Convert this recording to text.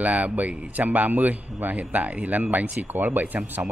Là 730 và hiện tại thì lăn bánh chỉ có là 760.